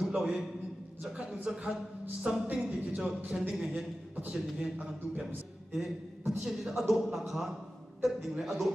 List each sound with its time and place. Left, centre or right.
0.0 s a sound: centre
1.0 s a woman's voice: centre
2.9 s a man's voice: centre